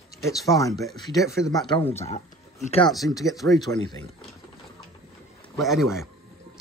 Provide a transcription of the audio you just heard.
It's fine, but if you do it through the McDonald's app, you can't seem to get through to anything. But anyway,